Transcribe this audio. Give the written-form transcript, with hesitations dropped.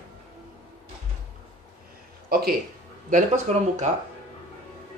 Okey, dah lepas korang buka.